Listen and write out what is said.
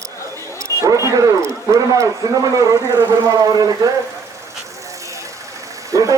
ரோட்டிக்கடை பெருமாள், சின்னமனூர் ரோட்டிக்கடை பெருமாள் அவர்களுக்கு.